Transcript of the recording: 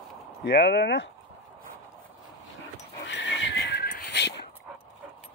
You out of there now?